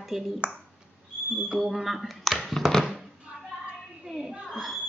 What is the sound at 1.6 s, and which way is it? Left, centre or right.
Speech, centre.